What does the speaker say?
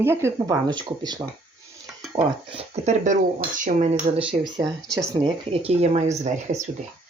Як у баночку пішло. От, тепер беру, от ще в мене залишився часник, який я маю зверху сюди.